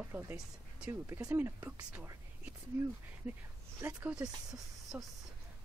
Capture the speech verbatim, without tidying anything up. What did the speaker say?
Upload this too because I'm in a bookstore. It's new. Let's go to so, so.